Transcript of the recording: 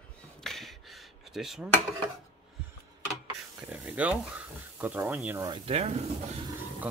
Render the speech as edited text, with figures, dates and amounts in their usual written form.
Okay, this one. Okay, there we go. Got our onion right there.